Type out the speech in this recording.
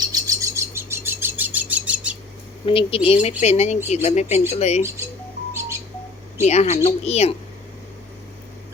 มันยังกินเองไม่เป็นนะยังกินอะไรไม่เป็นก็เลย มีอาหารนกเอี้ยง